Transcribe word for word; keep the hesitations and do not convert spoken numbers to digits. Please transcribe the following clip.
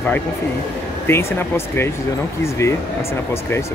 Vai conferir. Tem cena pós-créditos, eu não quis ver a cena pós-créditos.